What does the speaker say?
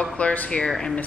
Claire's here and Miss.